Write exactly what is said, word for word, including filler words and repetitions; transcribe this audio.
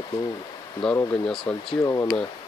Ну, дорога не асфальтированная.